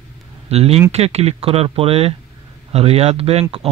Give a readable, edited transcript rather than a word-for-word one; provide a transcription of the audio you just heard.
লিঙ্কে ক্লিক করার পরে রিয়াদ ব্যাংক।